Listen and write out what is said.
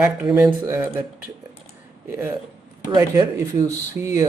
Fact remains that right here, if you see